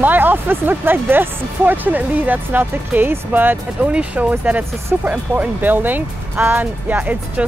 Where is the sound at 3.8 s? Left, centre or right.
Right.